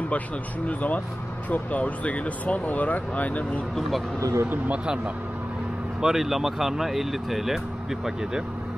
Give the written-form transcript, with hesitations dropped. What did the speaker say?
Başına düşündüğü zaman çok daha ucuza geliyor. Son olarak aynen unuttum, bak burada gördüm, makarna. Barilla makarna 50 TL bir paketi.